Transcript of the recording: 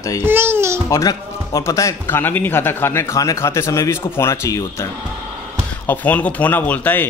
नहीं। और ना, और पता है खाना भी नहीं खाता, खाने खाते समय भी इसको फोना चाहिए होता है, और फोन को फोना बोलता है।